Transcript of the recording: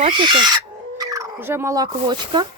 Бачите? Вже мала квочка.